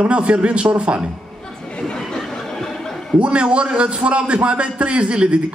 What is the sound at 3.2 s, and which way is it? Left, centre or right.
A man's voice, right.